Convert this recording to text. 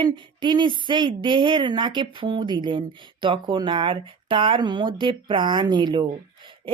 তিনি সেই দেহের নাকে ফুঁ দিলেন, তখন আর তার মধ্যে প্রাণ এলো।